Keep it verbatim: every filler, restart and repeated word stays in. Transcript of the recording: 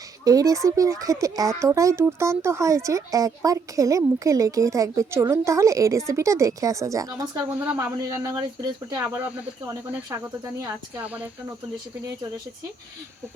এই রেসিপির খেতে এতটাই দুর্দান্ত হয় যে একবার খেলে মুখে লেগেই থাকবে। চলুন তাহলে এই রেসিপিটা দেখে আসা যাক। নমস্কার বন্ধুরা, মামনি রান্নাঘরে ভিলেজ ফুডে আবারও আপনাদেরকে অনেক অনেক স্বাগত জানিয়ে আজকে আবার একটা নতুন রেসিপি নিয়ে চলে এসেছি।